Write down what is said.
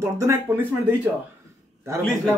ଦର୍ଦନାକ punishment ଦେଇଛ। ତାର। Please.